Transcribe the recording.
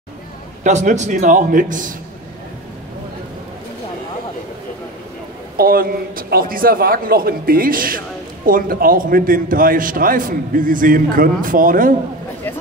Das nützt Ihnen auch nichts. Und auch dieser Wagen noch in beige und auch mit den drei Streifen, wie Sie sehen können, vorne.